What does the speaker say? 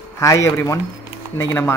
Hi everyone, இன்றைக்கி நம்ம